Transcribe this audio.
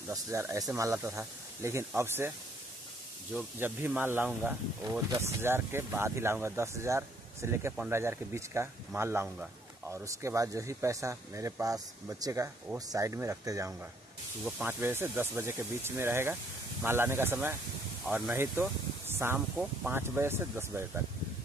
10,000 ऐसे माल लाता था। लेकिन अब से जो जब भी माल लाऊंगा वो 10,000 के बाद ही लाऊंगा, 10,000 से लेकर 15,000 के बीच का माल लाऊंगा। और उसके बाद जो ही पैसा मेरे पास बचेगा वो साइड में रखते जाऊंगा। सुबह 5 बजे से 10 बजे के बीच में रहेगा माल लाने का समय, और नहीं तो शाम को 5 बजे से 10 बजे तक।